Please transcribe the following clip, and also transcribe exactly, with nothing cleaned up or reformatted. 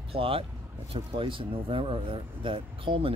Plot that took place in November, uh, that culminated.